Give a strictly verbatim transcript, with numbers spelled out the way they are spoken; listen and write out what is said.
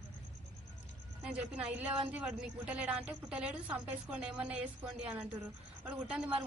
నేను చెప్పిన ఇల్లు ఏమంది, వాడు నీకు పుట్టలేడా అంటే పుట్టలేడు, చంపేసుకోండి ఏమన్నా వేసుకోండి అని అంటారు. వాడు పుట్టంది మరి.